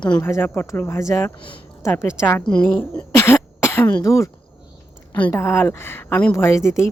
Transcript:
ভাজা, পটল ভাজা, তারপরে চাটনি, দূর ডাল। আমি ভয়েস দিতেই।